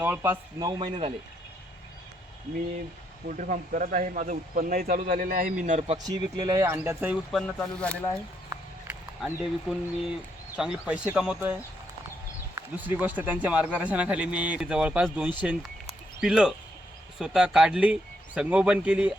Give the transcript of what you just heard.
जवळपास 9 महिने झाले मी पोल्ट्री फार्म करत आहे. माझं उत्पन्नही चालू झालेलं आहे. मी नरपक्षी विकलेलं आहे, अंड्याचंही उत्पन्न चालू झालेलं आहे. अंडे विकून मी चांगले पैसे कमवतो आहे. दुसरी गोष्ट, त्यांच्या मार्गदर्शनाखाली मी जवळपास 200 पिलं स्वतः काढली, संगोपन केली.